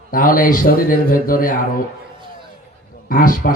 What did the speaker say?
তাহলে এই শরীরের ভেতরে আরো আশপাশ।